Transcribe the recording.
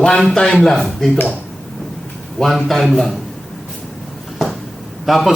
One time lang dito. One time lang. Tapos